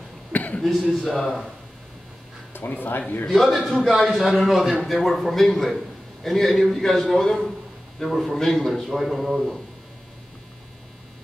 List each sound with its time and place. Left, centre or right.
0.3 s a sound: left
0.9 s a man's voice: centre
2.5 s speech: left
3.3 s a man's voice: centre